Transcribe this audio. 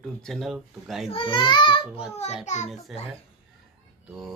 YouTube channel. तो guys, दौलत की शुरुआत चाय पीने से है। तो।